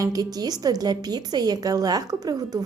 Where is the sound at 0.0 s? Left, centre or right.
Right.